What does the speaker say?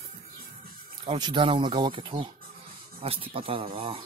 კაროჩე დანა უნდა გავაკეთო. ასეთი პატარა რა.